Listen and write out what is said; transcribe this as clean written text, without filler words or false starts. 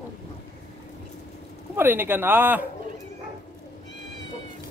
Kumarini ka na.